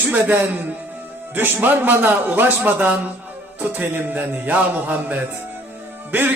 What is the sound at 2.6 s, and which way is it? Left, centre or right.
A man's voice, right.